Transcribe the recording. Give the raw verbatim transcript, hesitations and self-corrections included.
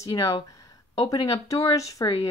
You know, opening up doors for you.